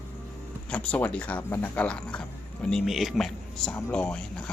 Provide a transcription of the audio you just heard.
ครับสวัสดีครับบรรณากลาดนะครับ วันนี้มี XMAX 300 นะครับ